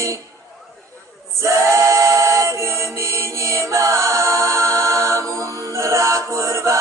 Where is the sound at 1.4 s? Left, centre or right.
Right.